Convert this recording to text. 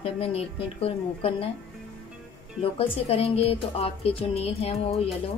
अपने nail paint को remove करना है। लोकल से करेंगे तो आपके जो नेल हैं वो येलो।